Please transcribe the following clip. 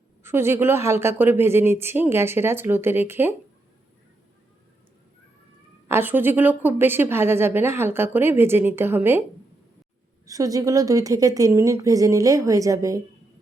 সুজিগুলো হালকা করে ভেজে নিচ্ছি গ্যাসের আঁচ লোতে রেখে। আর সুজিগুলো খুব বেশি ভাজা যাবে না, হালকা করে ভেজে নিতে হবে। সুজিগুলো 2 থেকে 3 মিনিট ভেজে নিলে হয়ে যাবে।